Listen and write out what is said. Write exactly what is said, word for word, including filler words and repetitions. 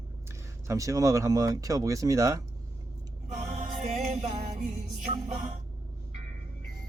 잠시 음악을 한번 켜 보겠습니다. Stand by me.